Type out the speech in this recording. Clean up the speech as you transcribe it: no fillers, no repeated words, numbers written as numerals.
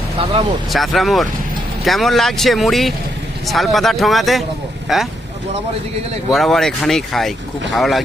চাতরা মোড়। কেমন লাগছে মুড়ি শালপাতার ঠোঙাতে? হ্যাঁ, বরাবর এখানেই খাই, খুব ভালো লাগছে।